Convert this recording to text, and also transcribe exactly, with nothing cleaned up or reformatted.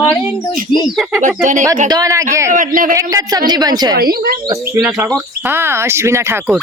બધાના ઘેર એક જ સબ્જી બનશે. અશ્વિના ઠાકોર. હા, અશ્વિના ઠાકોર.